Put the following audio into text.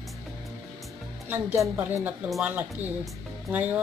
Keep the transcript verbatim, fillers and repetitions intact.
Nandyan pa rin at lumalaki. Ngayon,